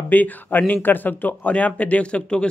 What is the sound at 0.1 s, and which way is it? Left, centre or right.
Speech, left.